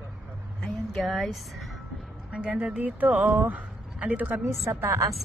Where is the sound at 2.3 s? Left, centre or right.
Centre.